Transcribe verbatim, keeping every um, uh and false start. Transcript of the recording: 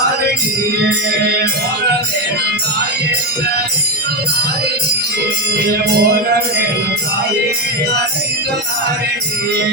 நீயே. போக வேணும் தாயே. போக வேணும் தாயே. நீயே.